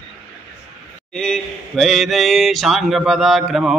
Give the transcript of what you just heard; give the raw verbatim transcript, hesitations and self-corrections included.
वैदैशाङ्गपदाक्रमो।